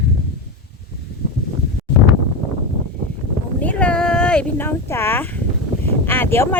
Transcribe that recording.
มุมนี้เลยพี่น้องจ๋า เดี๋ยวมา